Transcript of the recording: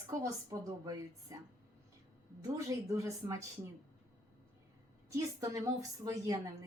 Обов'язково сподобаються. Дуже й дуже смачні. Тісто немов слоєне в них.